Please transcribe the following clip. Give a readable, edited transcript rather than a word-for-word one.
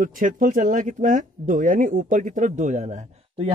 क्षेत्रफल चलना कितना है, 2, यानी ऊपर की तरफ 2 जाना है। तो।